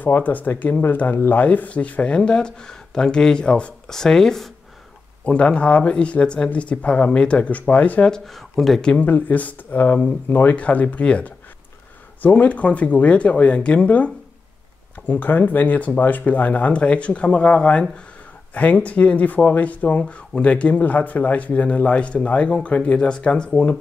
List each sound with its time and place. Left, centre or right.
0.0 s speech: left; by 4.5 s centre
5.2 s speech: centre
8.1 s speech: centre
9.0 s speech: left